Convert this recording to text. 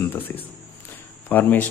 Synthesis. Formation.